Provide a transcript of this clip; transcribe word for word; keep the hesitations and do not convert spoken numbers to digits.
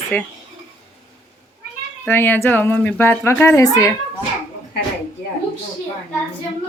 છે. તો અહીંયા જો મમ્મી ભાત વઘારે છે. ખરાઈ ગયા.